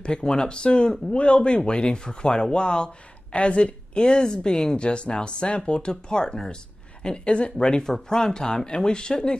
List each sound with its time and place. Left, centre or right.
0.0 s a woman's voice: left
7.8 s speech: centre